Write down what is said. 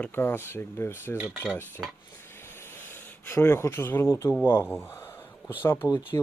Каркас, якби всі запчасті. Що я хочу звернути увагу? Коса полетіла.